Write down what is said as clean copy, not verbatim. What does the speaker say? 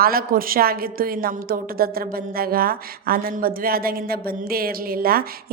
4 ವರ್ಷ ಆಗಿತ್ತು ಈ ನಮ್ಮ ತೋಟದ ಹತ್ರ ಬಂದಾಗ. ನನ್ನ ಮದುವೆ ಆದಾಗಿಂದ ಬಂದೇ ಇರಲಿಲ್ಲ.